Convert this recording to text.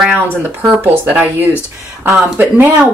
Browns and the purples that I used. But now